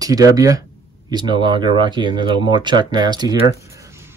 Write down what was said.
TW. He's no longer Rocky, and a little more Chuck Nasty here.